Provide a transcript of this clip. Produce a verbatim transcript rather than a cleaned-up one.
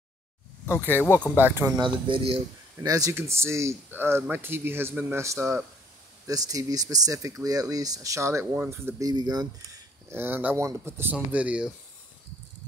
Okay, welcome back to another video. And as you can see, uh, my T V has been messed up. This T V specifically, at least. I shot it once with a B B gun, and I wanted to put this on video.